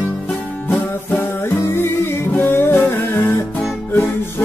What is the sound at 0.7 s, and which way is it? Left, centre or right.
Music, left.